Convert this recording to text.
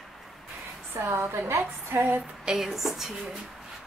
So the next tip is to